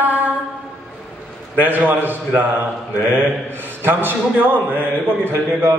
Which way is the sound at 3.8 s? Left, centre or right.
Right.